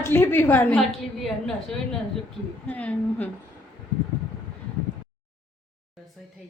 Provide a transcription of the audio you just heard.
આટલી પીવાની. આટલી બી નશો નશો. રસોઈ થઈ.